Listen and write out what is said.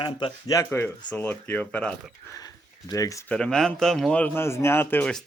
Дякую, солодкий оператор. Для експеримента можна зняти ось.